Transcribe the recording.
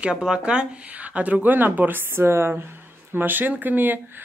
Облака, а другой набор с машинками.